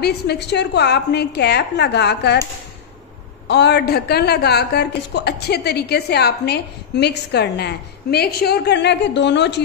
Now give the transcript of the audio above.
इस मिक्सचर को आपने कैप लगाकर और ढक्कन लगाकर इसको अच्छे तरीके से आपने मिक्स करना है। मेक श्योर करना है कि दोनों चीज़।